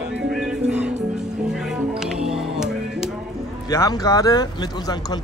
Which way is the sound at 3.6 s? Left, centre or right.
Centre.